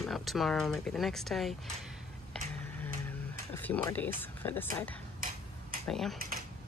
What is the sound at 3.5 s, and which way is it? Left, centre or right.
Speech, centre.